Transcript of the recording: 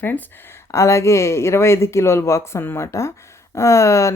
Friends. అలాగే 25 కిలోల box అనమాట.